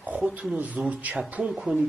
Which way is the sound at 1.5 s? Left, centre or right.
Centre.